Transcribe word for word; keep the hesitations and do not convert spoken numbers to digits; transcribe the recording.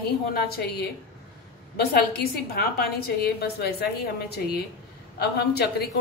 नहीं होना चाहिए, बस हल्की सी भाप आनी चाहिए, बस वैसा ही हमें चाहिए। अब हम चकरी को।